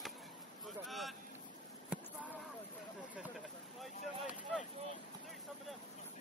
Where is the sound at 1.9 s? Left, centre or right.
Centre.